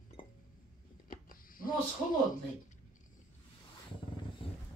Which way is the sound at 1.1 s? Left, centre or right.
Left.